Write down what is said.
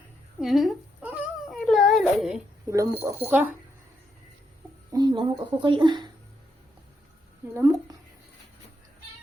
Ay, ay, lamok ako ka. Ay, lamok ako kayo. Lamok.